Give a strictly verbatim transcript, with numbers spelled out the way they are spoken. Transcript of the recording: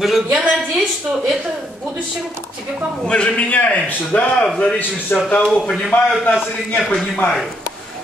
Мы же, Я надеюсь, что это в будущем тебе поможет. Мы же меняемся, да, в зависимости от того, понимают нас или не понимают.